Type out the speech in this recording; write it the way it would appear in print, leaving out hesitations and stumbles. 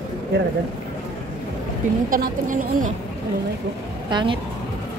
Tira ka dyan. Pinunta natin yan noon ah. Ano na ito? Pangit.